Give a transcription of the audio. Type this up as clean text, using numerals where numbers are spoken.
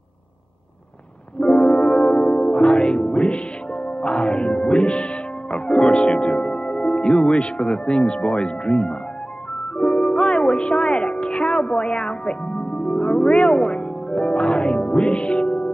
I wish, I wish. Of course you do. You wish for the things boys dream of. I wish I had a cowboy outfit. A real one. I wish.